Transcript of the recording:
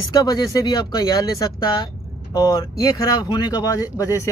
इसका वजह से भी आपका एयर ले सकता है। और ये ख़राब होने का वजह से।